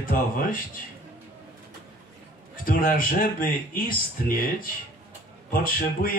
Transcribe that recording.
Która, żeby istnieć, potrzebuje.